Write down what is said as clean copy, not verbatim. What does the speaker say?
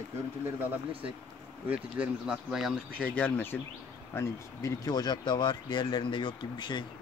Görüntüleri de alabilirsek üreticilerimizin aklına yanlış bir şey gelmesin. Hani bir iki ocakta var, diğerlerinde yok gibi bir şey.